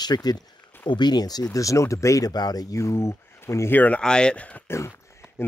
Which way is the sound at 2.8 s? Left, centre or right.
Left.